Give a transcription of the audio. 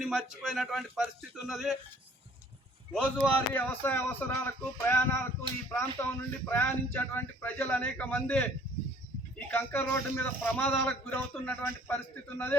మర్చిపోయినటువంటి పరిస్థితి ఉన్నది. రోజువారీ వ్యవసాయ అవసరాలకు, ప్రయాణాలకు ఈ ప్రాంతం నుండి ప్రయాణించేటువంటి ప్రజలు అనేక మంది ఈ కంకర రోడ్డు మీద ప్రమాదాలకు గురవుతున్నటువంటి పరిస్థితి ఉన్నది.